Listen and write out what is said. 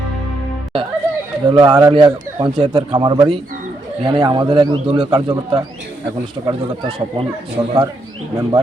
এটা হলো আড়ালিয়া পঞ্চায়েতের খামারবাড়ি। এখানে আমাদের এক দলীয় কার্যকর্তা, একনিষ্ঠ কার্যকর্তা স্বপন সরকার মেম্বার।